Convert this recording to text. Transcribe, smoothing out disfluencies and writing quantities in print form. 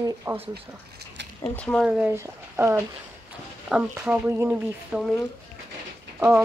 Awesome stuff. And tomorrow, guys, I'm probably gonna be filming.